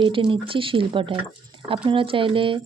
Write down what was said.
বেটে নিচ্ছি শিলপাটায়। আপনারা চাইলে।